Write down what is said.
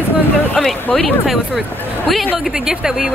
I mean, well, we didn't even tell you what store. We didn't go get the gift that we